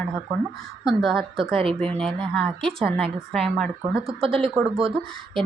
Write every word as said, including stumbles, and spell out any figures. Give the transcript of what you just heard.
ಹಾಕ್ಕೊಂಡು ಒಂದು ಹತ್ತು ಕರಿಬೇವಿನ ಎಲೆ ಹಾಕಿ ಚೆನ್ನಾಗಿ ಫ್ರೈ ಮಾಡಿಕೊಂಡು ತುಪ್ಪದಲ್ಲಿ ಕೊಡ್ಬೋದು.